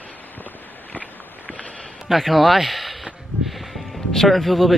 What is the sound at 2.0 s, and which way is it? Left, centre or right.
Speech, centre.